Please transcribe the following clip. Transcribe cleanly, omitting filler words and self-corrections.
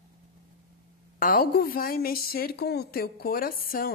Algo vai mexer com o teu coração.